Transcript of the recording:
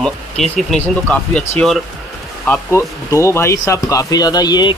Case की finishing तो काफ़ी अच्छी है और आपको दो भाई साहब काफ़ी ज़्यादा ये।